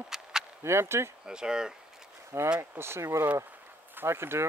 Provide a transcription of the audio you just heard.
You empty? Yes, sir. Alright, let's see what I can do.